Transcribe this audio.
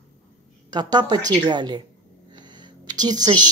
Кота потеряли. Птица.